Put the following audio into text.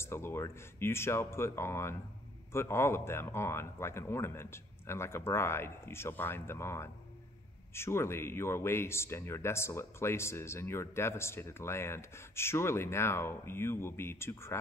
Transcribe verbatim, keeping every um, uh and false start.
The Lord, you shall put on, put all of them on like an ornament, and like a bride you shall bind them on. Surely your waste and your desolate places and your devastated land, surely now you will be too crowded.